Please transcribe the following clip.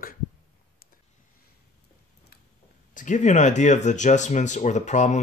To give you an idea of the adjustments or the problems